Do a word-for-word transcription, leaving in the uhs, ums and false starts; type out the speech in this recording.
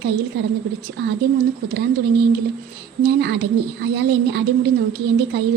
കയ്യിൽ കടന്നു പിടിച്ചു. ആദ്യം ഒന്ന് കുതറാൻ തുടങ്ങിയെങ്കിലും ഞാൻ അടങ്ങി. അയാൾ എന്നെ അടിമുടി നോക്കി എന്റെ കൈ.